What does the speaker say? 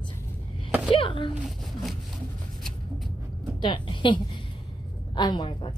Yeah. Don't. I'm worried about.